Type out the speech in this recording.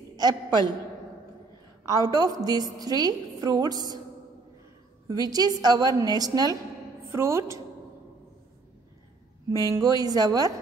apple. Out of these three fruits, which is our national fruit? Mango is our